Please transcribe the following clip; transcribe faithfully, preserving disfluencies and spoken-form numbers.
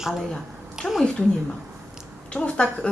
Ale jak? Czemu ich tu nie ma? Czemu w tak